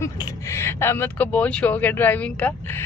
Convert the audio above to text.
अहमद को बहुत शौक है ड्राइविंग का।